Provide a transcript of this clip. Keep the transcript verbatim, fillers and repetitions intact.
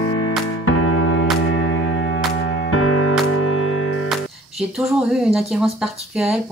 J'ai toujours eu une attirance particulière.